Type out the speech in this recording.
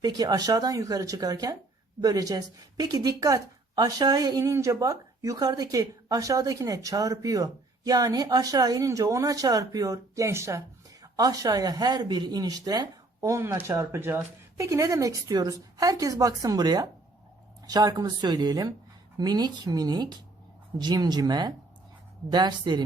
Peki aşağıdan yukarı çıkarken böleceğiz. Peki dikkat, aşağıya inince bak yukarıdaki aşağıdakine çarpıyor. Yani aşağı inince ona çarpıyor gençler. Aşağıya her bir inişte 10'la çarpacağız. Peki ne demek istiyoruz? Herkes baksın buraya. Şarkımızı söyleyelim. Minik minik cimcime derslerim.